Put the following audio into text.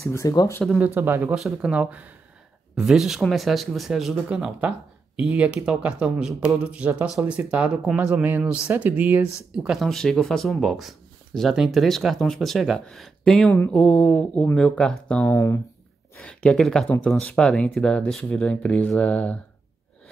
Se você gosta do meu trabalho, gosta do canal, veja os comerciais que você ajuda o canal, tá? E aqui tá o cartão, o produto já está solicitado, com mais ou menos 7 dias o cartão chega, eu faço um unboxing. Já tem 3 cartões para chegar. Tem o meu cartão, que é aquele cartão transparente da, deixa eu ver, da empresa.